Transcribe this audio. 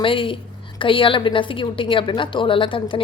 மாதிரி கையால் அப்படி நசுக்கி விட்டீங்க அப்படின்னா தோலெல்லாம் தனித்தனியாக.